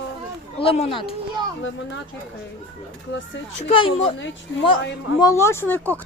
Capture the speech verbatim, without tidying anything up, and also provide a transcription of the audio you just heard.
Лимонад. Лимонад який? Класичний, Чекай, мо- мо- полуничний, лайм. Молочний коктейль.